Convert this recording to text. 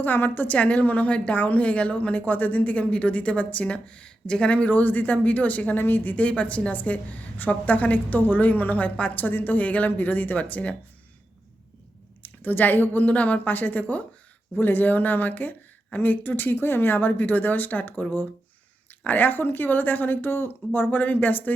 আমার তো চ্যানেল মনে হয় ডাউন হয়ে গেল, মানে কতদিন থেকে আমি ভিডিও দিতে পারছি না। যেখানে আমি রোজ দিতাম ভিডিও, সেখানে আমি দিতেই পারছি না। আজকে সপ্তাহখানেক তো হলোই মনে হয়, 5-6 দিন তো হয়ে গেলাম ভিডিও দিতে পারছি না। তো যাই হোক বন্ধুরা, আমার পাশে থেকো, ভুলে যেও না আমাকে। আমি একটু ঠিক হই, আমি আবার ভিডিও দেওয়া স্টার্ট করব। আর এখন কি বলো তো, এখন একটু পরপর আমি ব্যস্ত।